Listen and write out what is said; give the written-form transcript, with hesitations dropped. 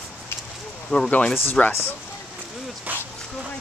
Where we're going, this is Russ.